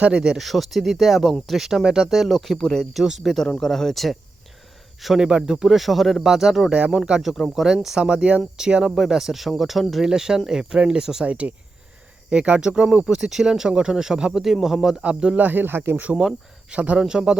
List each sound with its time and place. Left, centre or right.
0.0 s speech: right
0.3 s speech: centre
5.0 s speech: centre
11.3 s speech: right
14.4 s speech: centre
15.0 s speech: centre
15.4 s speech: right
16.1 s speech: centre
16.7 s speech: right